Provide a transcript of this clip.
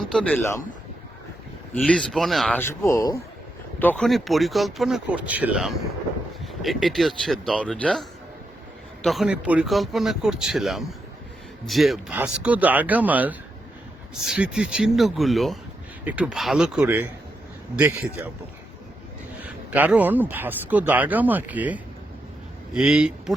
নিলাম লিসবনে আসব, তখনই পরিকল্পনা করছিলাম, এটি হচ্ছে দরজা, তখনই পরিকল্পনা করছিলাম যে ভাস্কো দা গামার স্মৃতিচিহ্নগুলো একটু ভালো করে দেখে যাব, কারণ ভাস্কো দা গামাকে এই।